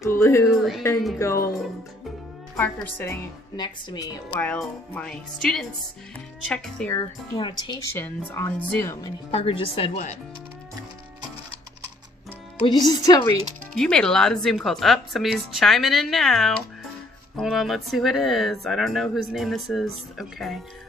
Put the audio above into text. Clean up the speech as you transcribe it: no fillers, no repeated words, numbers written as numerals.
Blue and gold. Parker's sitting next to me while my students check their annotations on Zoom. And Parker just said what? What did you just tell me? You made a lot of Zoom calls. Oh, somebody's chiming in now. Hold on, let's see who it is. I don't know whose name this is. Okay.